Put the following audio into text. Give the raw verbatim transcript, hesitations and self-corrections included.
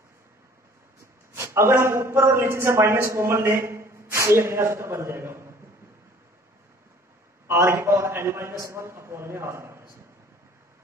अगर हम ऊपर और नीचे से माइनस कॉमन लें तो ये नया सूत्र बन जाएगा आर की power n minus one upon में are minus one.